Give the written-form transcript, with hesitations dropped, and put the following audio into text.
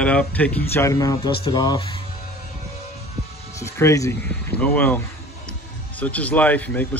Up, take each item out, dust it off. This is crazy. Oh well. Such is life. You make